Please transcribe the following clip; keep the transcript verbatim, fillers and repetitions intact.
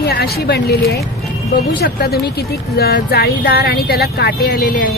ही अशी बनलेली आहे. बघू शकता तुम्ही किती जाळीदार आणि त्याला काटे आलेले आहेत.